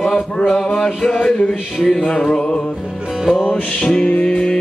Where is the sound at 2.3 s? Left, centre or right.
Left.